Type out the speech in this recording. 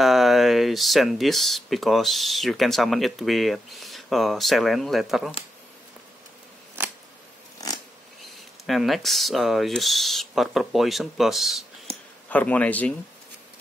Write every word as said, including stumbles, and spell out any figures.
I send this because you can summon it with uh, Selene later. And next, uh, use Purple Poison plus Harmonizing.